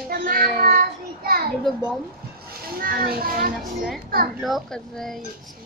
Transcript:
דודו בום. אני אנסה, אני לא כזה.